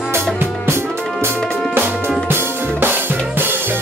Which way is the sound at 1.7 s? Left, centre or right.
Right.